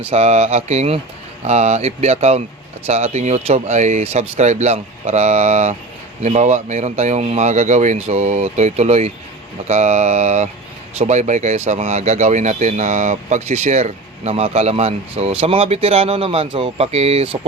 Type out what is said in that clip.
Sa aking FB account at sa ating YouTube ay subscribe lang para halimbawa mayroon tayong mga gagawin, so tuloy-tuloy maka subaybay kayo sa mga gagawin natin na pag-share ng mga kalaman. So sa mga veterano naman, so paki-support.